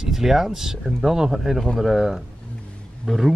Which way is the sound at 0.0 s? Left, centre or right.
Centre.